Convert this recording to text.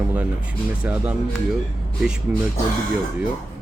Şimdi mesela adam gidiyor 5000 liralık mobilya alıyor.